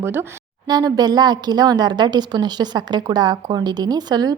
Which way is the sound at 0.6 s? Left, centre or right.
Right.